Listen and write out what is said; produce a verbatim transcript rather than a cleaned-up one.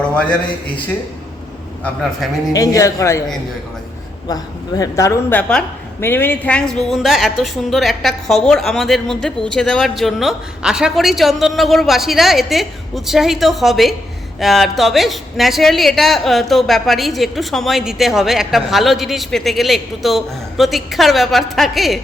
বড়বাজারে এসে আপনার family Enjoy করা যাবে। এনজয় করা যাবে। বাহ, দারুণ ব্যাপার। Many many thanks বুবুনদা, এত সুন্দর একটা খবর আমাদের মধ্যে পৌঁছে দেওয়ার জন্য। আশা করি চন্দননগরবাসীরা এতে উৎসাহিত হবে। আর তবে ন্যাচারালি এটা আহ, তো ব্যাপারই যে একটু সময় দিতে হবে, একটা হ্যাঁ। ভালো জিনিস পেতে গেলে একটু তো হ্যাঁ। প্রতীক্ষার ব্যাপার থাকে।